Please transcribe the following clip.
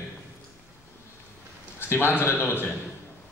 Stimați rădăuțeni,